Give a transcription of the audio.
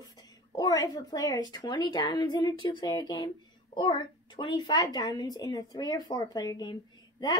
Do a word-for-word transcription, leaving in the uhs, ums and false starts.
Or if a player has twenty diamonds in a two-player game, or twenty-five diamonds in a three or four-player game, that